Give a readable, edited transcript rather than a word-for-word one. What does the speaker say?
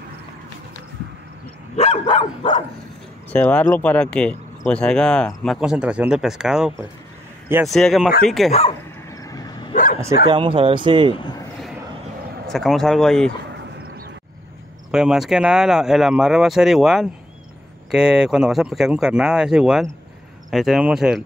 Cebarlo para que pues haya más concentración de pescado, pues, y así haya más pique. Así que vamos a ver si sacamos algo ahí. Pues más que nada el amarre va a ser igual que cuando vas a pescar con carnada, es igual. Ahí tenemos el